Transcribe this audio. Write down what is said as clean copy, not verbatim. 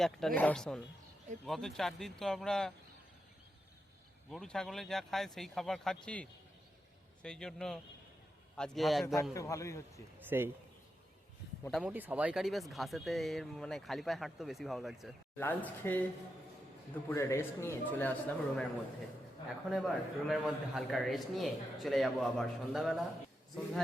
একটা নিদর্শন। গত 4 দিন তো আমরা গরু ছাগলে যা খায় সেই খাবার খাচ্ছি, সেই জন্য আজকে একদম ভালোই হচ্ছে। সেই মোটামুটি সবাইকারই বেশ ঘাসেতে এর মানে খালি পায়ে হাঁটতে বেশি ভালো লাগছে। লাঞ্চ খেয়ে দুপুরে রেস্ট নিয়ে চলে আসলাম রুমের মধ্যে। এখন এবার রুমের মধ্যে হালকা রেস্ট নিয়ে চলে যাব আবার সন্ধ্যাবেলা। সন্ধ্যায়।